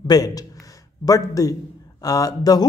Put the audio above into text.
Band. But the